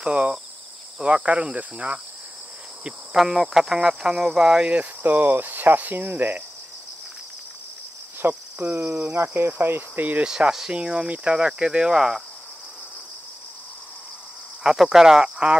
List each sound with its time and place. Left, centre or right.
0.0 s speech: centre
3.2 s speech: centre
5.0 s cricket: right
8.2 s cricket: right
8.7 s speech: right
9.5 s cricket: right
10.2 s speech: centre
14.6 s speech: centre